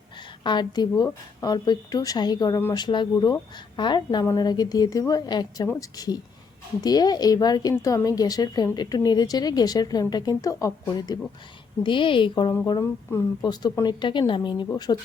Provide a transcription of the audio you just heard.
আর দিব অল্প একটু শাহি গরম মশলা গুঁড়ো, আর নামানোর আগে দিয়ে দেব 1 চামচ ঘি। দিয়ে এইবার কিন্তু আমি গ্যাসের ফ্লেমটা একটু নেড়ে চেড়ে গ্যাসের ফ্লেমটা কিন্তু অফ করে দেব। দিয়ে এই গরম গরম পোস্ত পনিরটাকে নামিয়ে নিব। সত্যি।